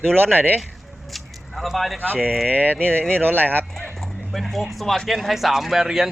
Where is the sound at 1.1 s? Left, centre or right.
Centre.